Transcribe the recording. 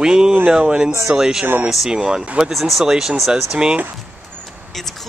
We know an installation when we see one. What this installation says to me, it's